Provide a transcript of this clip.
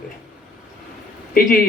এই যে।